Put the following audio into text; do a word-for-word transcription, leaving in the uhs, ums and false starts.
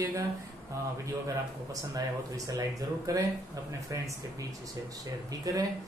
Video अगर आपको पसंद आया हो तो इसे लाइक जरूर करें, अपने फ्रेंड्स के बीच इसे शेयर भी करें।